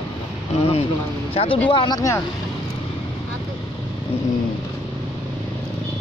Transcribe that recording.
Satu dua anaknya. Satu.